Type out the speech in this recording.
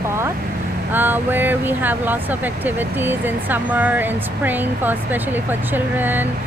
Park, where we have lots of activities in summer and spring, especially for children.